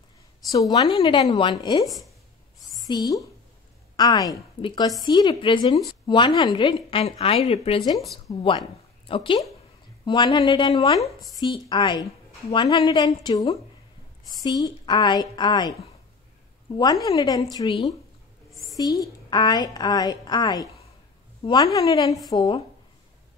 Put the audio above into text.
So 101 is CI, because C represents 100 and I represents 1. Okay, 101 CI, 102 CII, 103 CIII, 104.